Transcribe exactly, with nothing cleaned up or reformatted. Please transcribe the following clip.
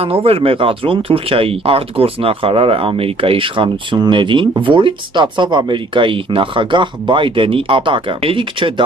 Էր մեղադրում Թուրքիայի արտգործնախարարը Ամերիկայի իշխանություններին, որից ստացավ Ամերիկայի նախագահ Բայդենի ապտակը։ Հերիք չէ։